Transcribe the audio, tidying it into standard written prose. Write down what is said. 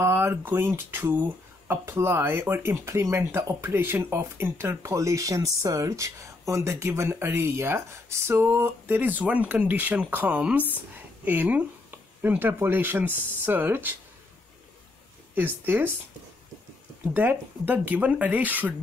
Are going to apply or implement the operation of interpolation search on the given array. Yeah? So there is one condition comes in interpolation search, is this, that the given array should